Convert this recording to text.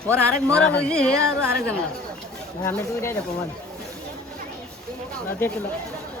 পরে আরেক মরা লইছি, হে আর আরেক ঝামেলা। আপনি দুইটাই প্রমাণ। দেখলাম।